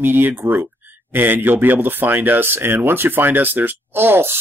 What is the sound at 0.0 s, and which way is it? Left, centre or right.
Speech, right.